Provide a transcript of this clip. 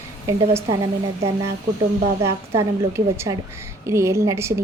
రెండవ స్థానమైన ధన, కుటుంబ, వాక్స్థానంలోకి వచ్చాడు. ఇది ఏలినాటి శని.